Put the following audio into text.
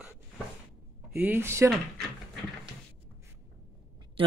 ഈശ്വരം.